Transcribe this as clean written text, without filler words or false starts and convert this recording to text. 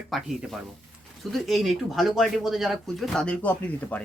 পাঠিয়ে দিতে পারবো। শুধু এই নেই, একটু ভালো কোয়ালিটির মধ্যে যারা খুঁজবে তাদেরকেও আপনি দিতে পারেন।